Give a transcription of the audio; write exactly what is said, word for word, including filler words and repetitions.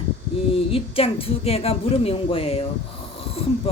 이 잎장 두 개가 무름이 온 거예요. 흠뻑.